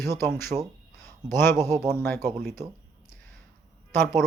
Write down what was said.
বৃহৎ অংশ ভয়াবহ বন্যায় কবলিত। তারপর।